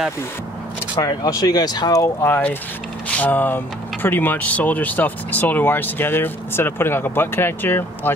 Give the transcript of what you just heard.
Happy. All right, I'll show you guys how I pretty much solder wires together. Instead of putting like a butt connector, I